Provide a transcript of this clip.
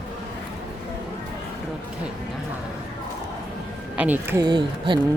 รถเข็นนะคะ อันนี้คือเพิ่น